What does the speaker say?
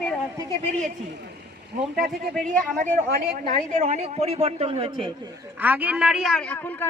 থেকে বেরিয়েছি, ঘোমটা থেকে বেরিয়ে আমাদের অনেক নারীদের অনেক পরিবর্তন হয়েছে। আগের নারী আর এখনকার।